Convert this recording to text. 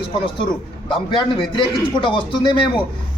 తీసుకొని వస్తుర్రు. డంప్ యార్డ్ని వ్యతిరేకించుకుంటూ వస్తుంది మేము.